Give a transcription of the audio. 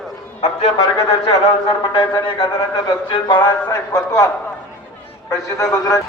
आमचे मार्गदर्शक हलाल सर मंडळाचा 1000चं बक्षीस बाळासाहेब कोतवाल, प्रसिद्ध गुजरात.